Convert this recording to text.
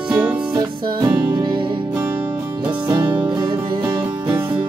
Preciosa sangre, la sangre de Jesús.